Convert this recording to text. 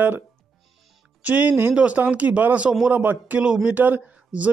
चीन हिंदुस्तान की 1200 मुरब्बा किलोमीटर।